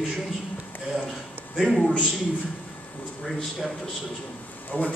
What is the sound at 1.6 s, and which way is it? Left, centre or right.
Speech, centre.